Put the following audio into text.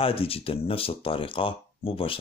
عادي جدا نفس الطريقة مباشرة.